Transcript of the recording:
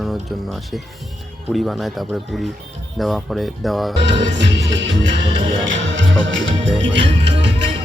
জন্য আসে। পুরি বানায়, তারপরে পুরি দেওয়া করে দেওয়া, মানে পুরি সবজি সব কিছু দেয়। মানে।